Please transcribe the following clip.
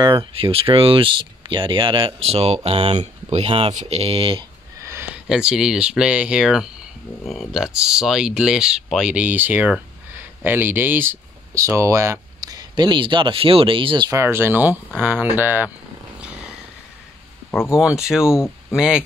A few screws, yada yada. So we have a LCD display here that's sidelit by these here LEDs. So Billy's got a few of these as far as I know, and we're going to make